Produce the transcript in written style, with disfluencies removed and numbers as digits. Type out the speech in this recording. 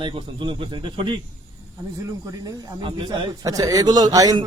করছেন, জুলুম করছেন, এটা সঠিক? আমি জুলুম করি নাই, আমি বিচার করছি। আচ্ছা, এগুলো আইন।